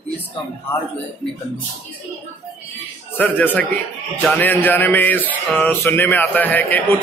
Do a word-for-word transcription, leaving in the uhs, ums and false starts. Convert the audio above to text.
देश का भार जो है अपने कंधों पर। सर, जैसा कि जाने अनजाने में सुनने में आता है कि उच्च।